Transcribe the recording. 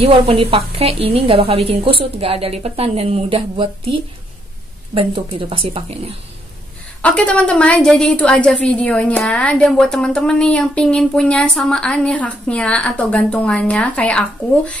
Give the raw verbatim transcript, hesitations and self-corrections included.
Jadi walaupun dipakai ini nggak bakal bikin kusut, nggak ada lipetan, dan mudah buat dibentuk gitu pasti pakainya. Oke teman-teman, jadi itu aja videonya. Dan buat teman-teman nih yang pingin punya samaan nih raknya atau gantungannya kayak aku,